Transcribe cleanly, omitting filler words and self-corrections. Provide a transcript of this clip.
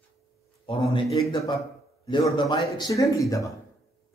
और उन्होंने एक दफ़ा लेवर दबाए, एक्सीडेंटली दबा।